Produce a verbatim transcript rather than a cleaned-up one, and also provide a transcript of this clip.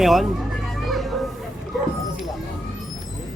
Ngayon?